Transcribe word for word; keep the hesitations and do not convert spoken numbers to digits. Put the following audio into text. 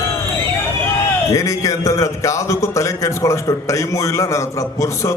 ಏನಕ್ಕೆ ಅಂತಂದ್ರೆ ಅದಕ್ಕೆ ಯಾವುದಕ್ಕೂ ತಲೆ ಕೆಡಿಸ್ಕೊಳ್ಳೋಷ್ಟು ಟೈಮು ಇಲ್ಲ ನನ್ನ ಹತ್ರ, ಪುರ್ಸೊತ್ತು.